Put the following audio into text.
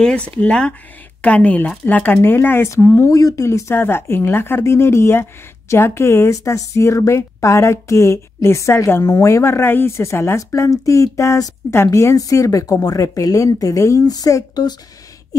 Es la canela. La canela es muy utilizada en la jardinería, ya que esta sirve para que le salgan nuevas raíces a las plantitas. También sirve como repelente de insectos.